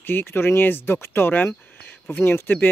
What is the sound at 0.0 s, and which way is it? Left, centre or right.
Speech, left.